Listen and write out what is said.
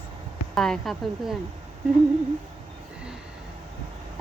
บายค่ะเพื่อนๆ